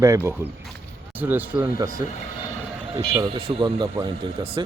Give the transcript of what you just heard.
ব্যয়বহুল। কিছু রেস্টুরেন্ট আছে এই সড়কে, সুগন্ধা পয়েন্টের কাছে।